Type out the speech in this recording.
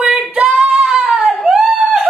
We're done! Woo!